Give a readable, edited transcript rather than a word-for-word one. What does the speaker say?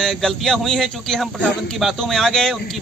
गलतियां हुई हैं, चूंकि हम प्रशासन की बातों में आ गए, उनकी।